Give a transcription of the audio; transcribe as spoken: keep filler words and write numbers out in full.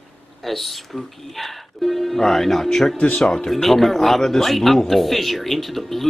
As spooky. All right, now check this out. They're coming out of this blue right up the hole. Fissure into the blue.